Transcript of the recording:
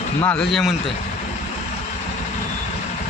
मागं घे म्हणतोय.